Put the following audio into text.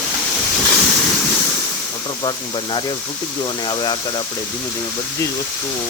Water પાર્કમાં ભાઈ નારિયેળ ફૂટી ગયો અને હવે આગળ આપણે ધીમે ધીમે બધી જ વસ્તુઓ.